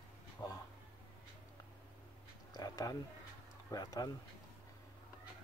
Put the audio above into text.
Oh, kelihatan, kelihatan.